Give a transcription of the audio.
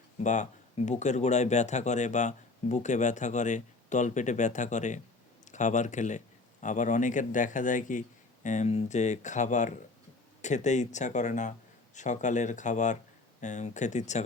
বা বুকের গোড়ায় ব্যথা করে বা বুকে ব্যথা করে, তলপেটে ব্যথা করে খাবার খেলে। আবার অনেকের দেখা যায় কি যে খাবার খেতে ইচ্ছা করে না, সকালের খাবার খেতে ইচ্ছা।